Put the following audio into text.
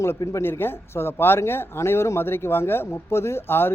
உங்களை பின் பண்ணியிருக்கேன். ஸோ அதை பாருங்கள். அனைவரும் மதுரைக்கு வாங்க. 30/6.